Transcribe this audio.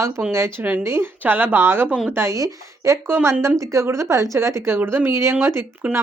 పొంగాయి చూడండి, చాలా బాగా పొంగుతాయి. ఎక్కువ మందం తిక్కకూడదు, పల్చగా తిక్కకూడదు, మీడియంగా తిక్కున్నాం.